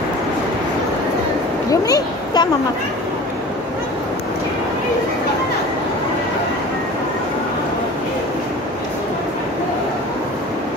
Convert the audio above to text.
Yumi, come, mama.